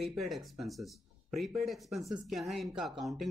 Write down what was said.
Prepaid expenses. Prepaid expenses क्या है, इनका अकाउंटिंग